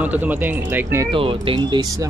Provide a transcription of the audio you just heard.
Ito dumating, like nito, 10 days lang.